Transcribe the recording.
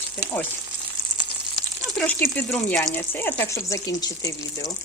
Ось. Ну, трошки підрум'яняться. Я так, щоб закінчити відео.